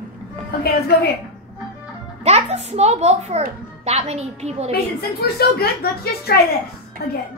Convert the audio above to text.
Okay, let's go here. That's a small boat for that many people to be. Mason, since we're so good, let's just try this again.